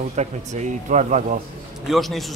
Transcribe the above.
Utakmice i tvoja dva gola? Još nisu.